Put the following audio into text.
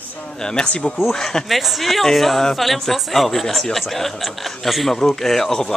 Merci beaucoup. Merci, enfin, vous parlez en français. Ah oui, bien sûr. Merci, مبروك et au revoir.